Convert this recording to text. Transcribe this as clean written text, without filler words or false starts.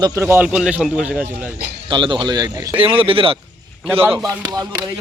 দপ্তরে কল করলে সন্তু ঘোষের কাছে চলে আসবে। তাহলে তো ভালোই একদিকে। এর মধ্যে বেঁধে রাখ। না, বানবো, বানবো, বানবো।